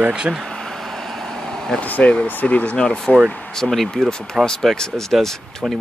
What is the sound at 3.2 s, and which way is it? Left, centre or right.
Speech, left.